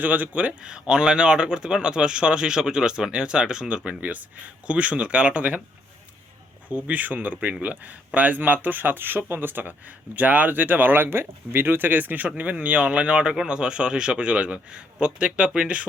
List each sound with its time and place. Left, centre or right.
0.0 s speech: right
0.7 s a man's voice: centre
6.7 s a man's voice: right